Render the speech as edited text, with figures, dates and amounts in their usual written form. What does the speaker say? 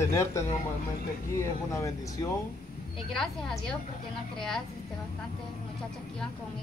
Tenerte nuevamente aquí es una bendición. Gracias a Dios, porque no creas, bastantes muchachos que iban conmigo.